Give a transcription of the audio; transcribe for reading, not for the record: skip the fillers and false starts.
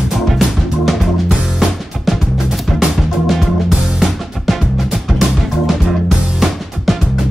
(no speech)